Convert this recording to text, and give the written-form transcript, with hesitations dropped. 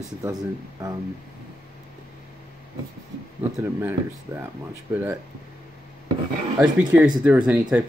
It doesn't, not that it matters that much, but I'd just be curious if there was any type